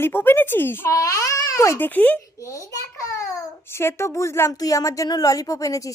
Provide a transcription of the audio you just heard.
Lollipop এনেছিস? হ্যাঁ। কই দেখি। এই দেখো। সে তো বুঝলাম তুই আমার জন্য ললিপপ এনেছিস।